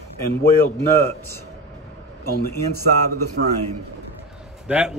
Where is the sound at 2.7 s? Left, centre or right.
Right.